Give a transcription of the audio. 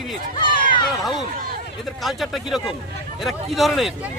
দিয়েছে। আপনারা ভাবুন এদের কালচারটা কীরকম, এরা কি ধরনের।